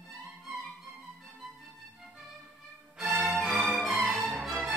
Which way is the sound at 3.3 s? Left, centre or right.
Centre.